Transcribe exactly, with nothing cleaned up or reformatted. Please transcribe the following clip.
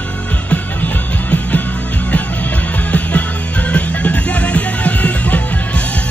Gyere, gyönyörű!